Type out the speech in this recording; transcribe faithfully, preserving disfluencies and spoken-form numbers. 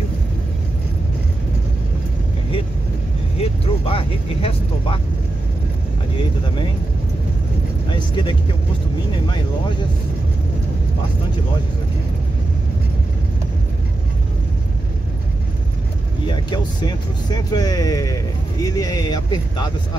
Retrobar, Restobar. À direita também. À esquerda aqui tem o posto Mina e mais lojas. Bastante lojas aqui. E aqui é o centro. O centro é... ele é apertado.